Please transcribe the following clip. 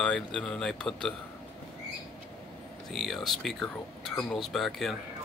And then I put the speaker terminals back in.